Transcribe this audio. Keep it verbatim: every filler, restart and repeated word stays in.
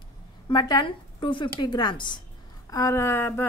Mutton two fifty grams और।